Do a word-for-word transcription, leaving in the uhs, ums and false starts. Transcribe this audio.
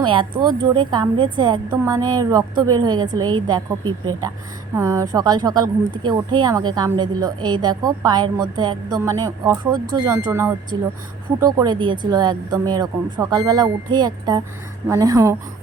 এত জোরে কামড়েছে, একদম মানে রক্ত বের হয়ে গেছিলো। এই দেখো পিঁপড়েটা সকাল সকাল ঘুম থেকে উঠেই আমাকে কামড়ে দিল। এই দেখো পায়ের মধ্যে একদম মানে অসহ্য যন্ত্রণা হচ্ছিল, ফুটো করে দিয়েছিল একদম এরকম। সকালবেলা উঠেই একটা মানে।